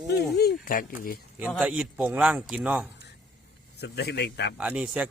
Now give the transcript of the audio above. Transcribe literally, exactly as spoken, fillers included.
คักอีหลี เห็นแตะอีดโป่งล่างกินเนาะ สเต็กเด็กตับ อันนี้แซก